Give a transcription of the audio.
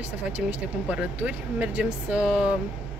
Să facem niște cumpărături. Mergem să